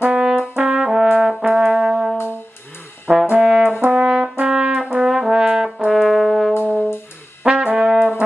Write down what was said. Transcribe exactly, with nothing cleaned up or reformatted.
(no speech)